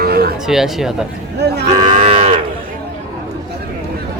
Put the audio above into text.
86,000।